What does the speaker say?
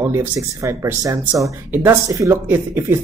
Only of 65%. So it does, if you look, if you